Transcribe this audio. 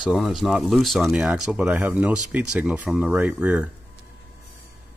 And it's not loose on the axle, but I have no speed signal from the right rear.